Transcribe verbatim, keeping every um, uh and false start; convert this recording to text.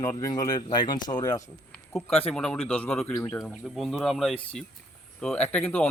North বেঙ্গলের রায়গঞ্জ শহরে আসো, খুব কাছে, মোটামুটি দশ বারো কিলোমিটারের মধ্যে। বন্ধুরা, আমরা এসেছি। তো একটা কিন্তু।